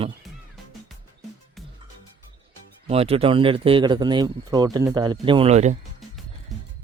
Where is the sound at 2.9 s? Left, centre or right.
Right.